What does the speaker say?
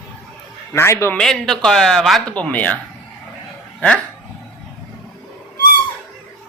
நாய் பொம்மையா, இந்த வாத்து பொம்மையா? ஆ?